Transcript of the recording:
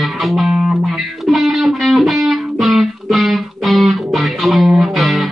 (no speech)